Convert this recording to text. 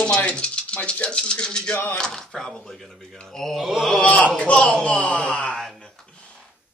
My Jets is gonna be gone. It's probably gonna be gone. Oh, come on!